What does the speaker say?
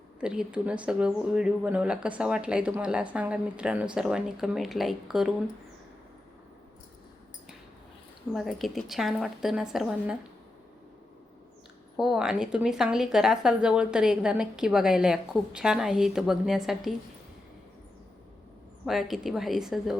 तर इथूनच सगळं व्हिडिओ बनवला. कसा वाटला आहे तुम्हाला सांगा मित्रांनो सर्वांनी कमेंट लाईक करून. बघा किती छान वाटतं ना सर्वांना. हो, आणि तुम्ही सांगलीकर असाल जवळ तर एकदा नक्की बघायला या, खूप छान आहे इथं बघण्यासाठी. बघा किती भारी सजव.